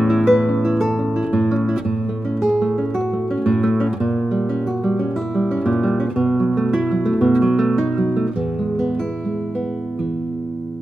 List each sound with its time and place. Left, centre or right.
0.0 s music: centre
2.4 s music: centre
3.4 s guitar: centre
3.7 s guitar: centre
6.3 s music: centre